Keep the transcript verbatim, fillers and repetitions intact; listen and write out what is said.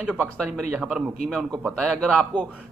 जो पाकिस्तानी मेरे यहाँ पर मुकीम है, उनको पता है। अगर आपको।